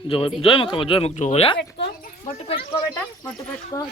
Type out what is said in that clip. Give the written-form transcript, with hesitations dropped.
జోయ్ జోయ్ మొక్క, జోయ్ మొక్క, జోయా. పెట్టుకో, బొట్టు పెట్టుకో బేటా, బొట్టు పెట్టుకో.